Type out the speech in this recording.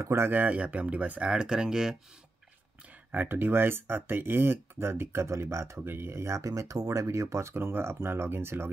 Code आ गया। यहाँ पे हम डिवाइस ऐड करेंगे, add to device. तो ये एक दिक्कत वाली बात हो गई है। यहाँ पे मैं थोड़ा वीडियो पॉज करूँगा, अपना लॉगिन से लॉगिन।